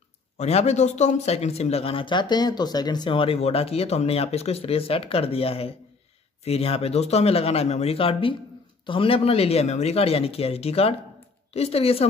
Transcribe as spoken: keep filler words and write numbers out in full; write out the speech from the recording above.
और यहाँ पे दोस्तों हम सेकंड सिम लगाना चाहते हैं, तो सेकंड सिम हमारी वोडा की है, तो हमने यहाँ पे इसको इस तरीके से सेट कर दिया है। फिर यहाँ पे दोस्तों हमें लगाना है मेमोरी कार्ड भी, तो हमने अपना ले लिया मेमोरी कार्ड यानी कि S D card. तो इस तरीके से।